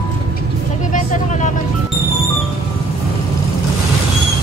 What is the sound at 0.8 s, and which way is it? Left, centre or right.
Speech, left.